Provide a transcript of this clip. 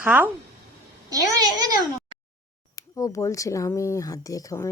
খাও। ও বলছিল আমি হাত দিয়ে খাবো।